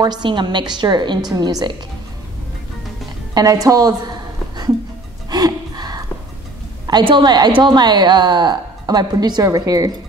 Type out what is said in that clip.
Forcing a mixture into music. And I told my producer over here.